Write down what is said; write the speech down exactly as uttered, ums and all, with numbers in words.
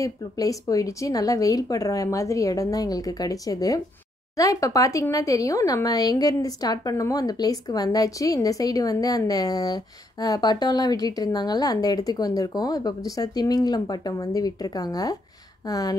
Place போயிடுச்சு. நல்லா வெயில் படுற மாதிரி இடம் தான் எங்களுக்கு கிடைச்சது. அதான் இப்போ பார்த்தீங்கன்னா தெரியும், நம்ம எங்கேருந்து ஸ்டார்ட் பண்ணோமோ அந்த பிளேஸ்க்கு வந்தாச்சு. இந்த சைடு வந்து அந்த பட்டம்லாம் விட்டுட்டு இருந்தாங்கல்ல, அந்த இடத்துக்கு வந்திருக்கோம். இப்போ புதுசாக திமிங்கலம் பட்டம் வந்து விட்டுருக்காங்க.